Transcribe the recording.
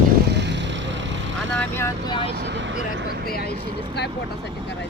आणि आम्ही आणतोय 80 गिरायक बघतोय 80, काय पोटासाठी करायचं?